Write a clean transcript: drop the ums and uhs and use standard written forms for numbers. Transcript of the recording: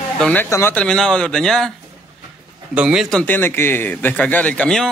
Don Necta no ha terminado de ordeñar. Don Milton tiene que descargar el camión.